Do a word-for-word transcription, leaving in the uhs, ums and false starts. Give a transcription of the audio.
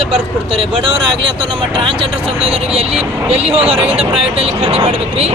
ಬರೆದು ಕೊಡ್ತಾರೆ. ಬಡವರಾಗಲಿ ಅಥವಾ ನಮ್ಮ ಟ್ರಾನ್ಸ್ಜೆಂಡರ್ ಸಮುದಾಯದವರಿಗೆ ಎಲ್ಲಿ ಎಲ್ಲಿ ಹೋಗಿ ಹೊರಗಿಂದ ಪ್ರೈವೇಟಲ್ಲಿ ಖರೀದಿ ಮಾಡ್ಬೇಕ್ರಿ?